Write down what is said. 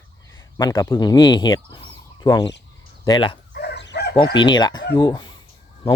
มันก็เพิ่งมีเหตุ ช่วง ได้ล่ะ ช่วงปีนี้ละอยู่